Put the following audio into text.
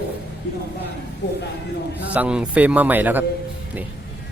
สั่งเฟรมมาใหม่แล้วครับ นี่